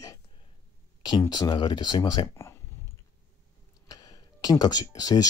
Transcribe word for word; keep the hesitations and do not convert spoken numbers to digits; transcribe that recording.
金つながりですいません。金閣寺、正式。